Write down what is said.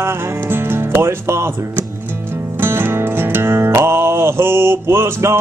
For his father. All hope was gone.